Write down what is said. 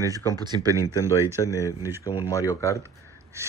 Ne jucăm puțin pe Nintendo aici, ne jucăm un Mario Kart.